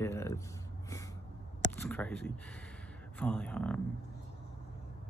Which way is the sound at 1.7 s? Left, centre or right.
Centre.